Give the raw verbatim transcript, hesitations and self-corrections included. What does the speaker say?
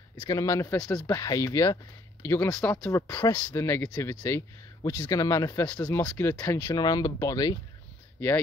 It's gonna manifest as behavior. You're gonna start to repress the negativity, which is gonna manifest as muscular tension around the body. Yeah.